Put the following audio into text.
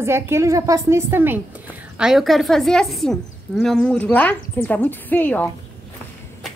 Fazer aquele, eu já passo nesse também. Aí eu quero fazer assim, no meu muro lá, que ele tá muito feio, ó.